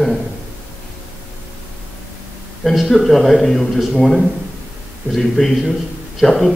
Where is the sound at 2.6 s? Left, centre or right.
Centre.